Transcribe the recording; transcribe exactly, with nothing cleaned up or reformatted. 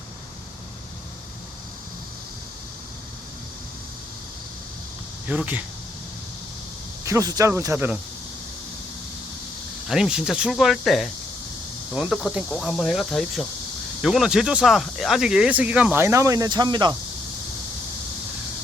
요렇게 키로수 짧은 차들은, 아니면 진짜 출고할 때 언더코팅 꼭 한번 해가 타십시오. 요거는 제조사 아직 에이에스 기간 많이 남아있는 차입니다.